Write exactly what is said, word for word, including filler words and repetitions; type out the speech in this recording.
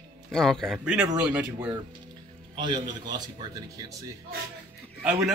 Oh, okay. But he never really mentioned where. Probably under the glossy part that he can't see. I would.